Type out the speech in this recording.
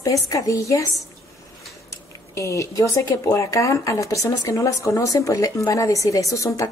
Pescadillas. Yo sé que por acá a las personas que no las conocen, pues le van a decir, esos son